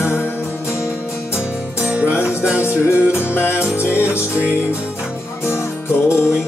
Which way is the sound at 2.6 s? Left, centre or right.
Left.